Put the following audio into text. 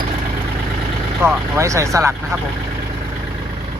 ก็เอาไว้ใส่สลักนะครับผม